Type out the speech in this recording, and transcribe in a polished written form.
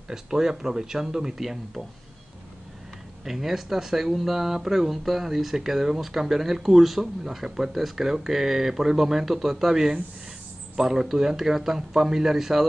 Estoy aprovechando mi tiempo. En esta segunda pregunta dice que debemos cambiar en el curso. La respuesta es: creo que por el momento todo está bien. Para los estudiantes que no están familiarizados.